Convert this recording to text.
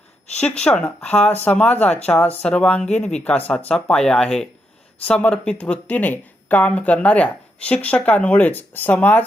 शिक्षण हा समाजाच्या सर्वांगीण विकासाचा पाया आहे. समर्पित वृत्तीने काम करणाऱ्या शिक्षकांमुळेच समाज.